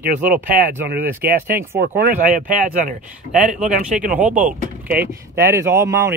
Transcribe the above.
There's little pads under this gas tank, four corners. I have pads under that. Look, I'm shaking the whole boat, okay? That is all mounted.